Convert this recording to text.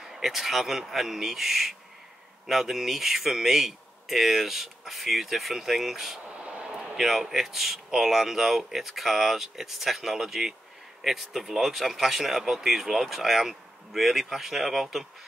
It's having a niche. Now, the niche for me is a few different things. You know, it's Orlando, it's cars, it's technology, it's the vlogs. I'm passionate about these vlogs. I am really passionate about them.